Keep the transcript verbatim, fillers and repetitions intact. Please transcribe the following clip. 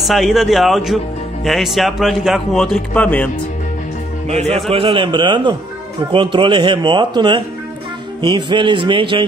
Saída de áudio R C A para ligar com outro equipamento. Mais uma coisa, lembrando, o controle remoto, né? Infelizmente a gente